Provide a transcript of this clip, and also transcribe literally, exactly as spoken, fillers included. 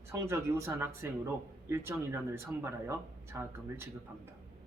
성적이 우수한 학생으로 일정 인원을 선발하여 장학금을 지급합니다.